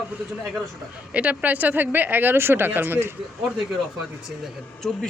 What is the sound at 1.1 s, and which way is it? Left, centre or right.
Speech, centre.